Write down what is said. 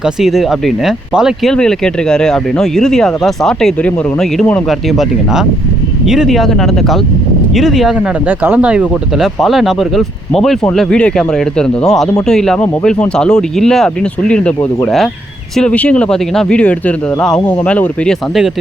கசியுது அப்படின்னு பல கேள்விகளை கேட்டிருக்காரு அப்படின்னும், இறுதியாக தான் சாட்டை துரைமுருகனும் இடும்பாவனம் கார்த்தியும் பார்த்தீங்கன்னா இறுதியாக நடந்த கலந்தாய்வு கூட்டத்தில் பல நபர்கள் மொபைல் ஃபோனில் வீடியோ கேமரா எடுத்திருந்ததும், அது மட்டும் இல்லாமல் mobile phones allowed இல்லை அப்படின்னு சொல்லியிருந்த போது கூட சில விஷயங்களை பார்த்தீங்கன்னா வீடியோ எடுத்திருந்ததெல்லாம் அவங்கவுங்க மேலே ஒரு பெரிய சந்தேகத்தை.